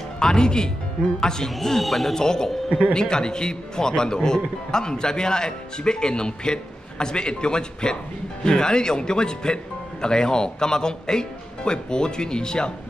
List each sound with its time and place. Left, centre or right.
0.2 s a man's voice: centre
2.1 s a man's voice: centre